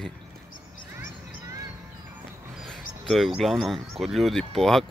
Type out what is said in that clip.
To je uglavnom kod ljudi po